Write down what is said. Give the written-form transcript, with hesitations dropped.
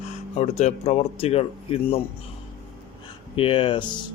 അവിടുത്തെ പ്രവർത്തികൾ ഇന്നും. യെസ്.